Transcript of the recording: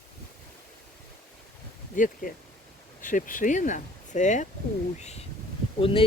Дітки, шипшина – це кущ. У неї